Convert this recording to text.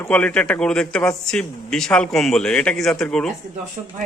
কোয়ালিটির একটা গরু দেখতে পাচ্ছি, বিশাল কম্বলের। এটা কি জাতের গরু? আজকে দর্শক ভাই।